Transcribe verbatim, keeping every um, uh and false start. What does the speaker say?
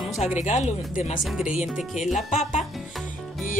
Vamos a agregar los demás ingredientes, que es la papa y